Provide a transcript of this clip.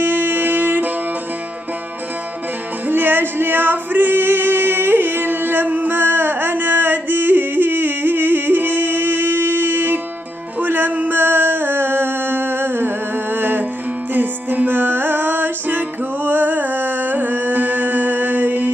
لأجل عفرين لما أناديك، ولما تستمع شكواي.